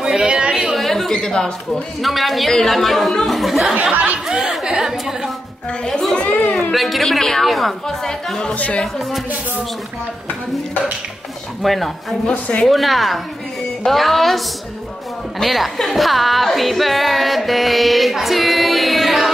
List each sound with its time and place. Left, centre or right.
0.0 s chatter: centre
0.3 s chatter: right
0.7 s a sound: centre
1.7 s speech: centre
4.0 s a woman's voice: right; by 5.3 s centre
5.7 s speech: centre
6.3 s a sound: left
6.7 s speech: centre
8.0 s speech: centre
8.5 s speech: left
11.6 s speech: centre
15.4 s speech: centre